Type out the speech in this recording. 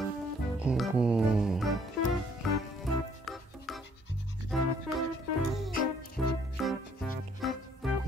아이고.